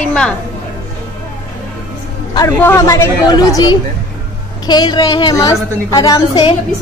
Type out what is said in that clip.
माँ और वो हमारे गोलू जी खेल रहे हैं मस्त आराम से।